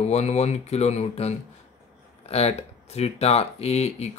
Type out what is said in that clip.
11 kilonewton at theta A.